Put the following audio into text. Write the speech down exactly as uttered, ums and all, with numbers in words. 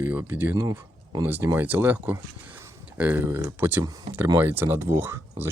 Його підігнув, воно знімається легко. Е, Потім тримається на двох.